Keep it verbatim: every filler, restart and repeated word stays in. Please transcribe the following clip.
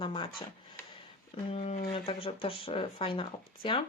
Na macie. Mm, także też fajna opcja.